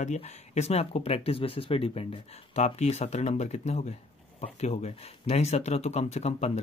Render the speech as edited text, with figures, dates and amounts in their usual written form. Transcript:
दिया। इसमें आपको प्रैक्टिस बेसिस पे डिपेंड है। तो आपकी ये 17 नंबर कितने हो गए, पक्के हो गए, नहीं 17 तो कम से कम 15।